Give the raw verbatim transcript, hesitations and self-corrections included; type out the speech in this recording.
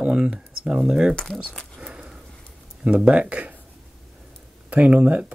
One is not on there. In the back, paint on that.